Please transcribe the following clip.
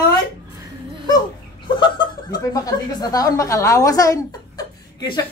Di pa makadigos na taon, makalawasan. Kaysa.